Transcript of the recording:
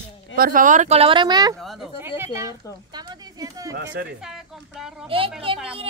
Por favor, colabórenme. Eso sí es cierto. Estamos diciendo de que sí sabe comprar ropa, pero para